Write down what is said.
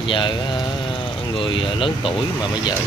Giờ người lớn tuổi mà bây giờ.